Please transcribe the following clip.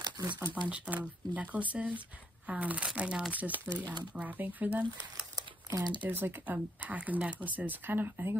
Was a bunch of necklaces. Right now it's just the wrapping for them. And it was like a pack of necklaces, kind of, I think.